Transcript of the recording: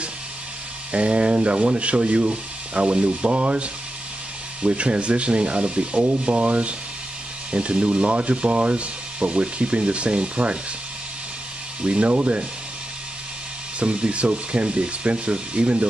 And I want to show you our new bars. We're transitioning out of the old bars into new larger bars, but we're keeping the same price. We know that some of these soaps can be expensive, even though